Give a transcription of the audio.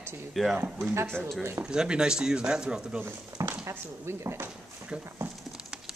To you. Yeah, we can get that to you. Because that'd be nice to use that throughout the building. Absolutely, we can get that to you. Okay. No problem.